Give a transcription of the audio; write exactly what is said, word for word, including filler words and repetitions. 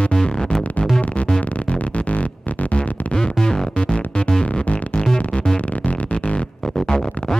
(no speech)